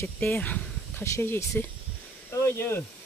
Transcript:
Tê khó sẽ gì xí. Ơi.